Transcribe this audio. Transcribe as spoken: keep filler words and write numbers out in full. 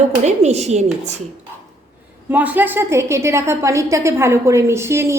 করে মিশিয়ে নিচ্ছি। মশলার সাথে কেটে রাখা পনিরটাকে ভালো করে মিশিয়ে নিয়ে।